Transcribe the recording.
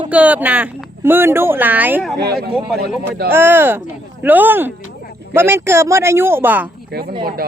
เกิบนะมื่นดุหลาย เออ ลุง บ่แม่นเกิบหมดอายุบ่ เกิดมันหมดด